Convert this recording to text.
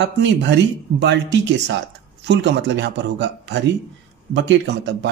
अपनी भरी बाल्टी के साथ। फुल का मतलब यहाँ पर होगा भरी, बकेट का मतलब।